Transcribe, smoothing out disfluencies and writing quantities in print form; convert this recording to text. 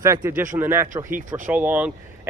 Affected just from the natural heat for so long.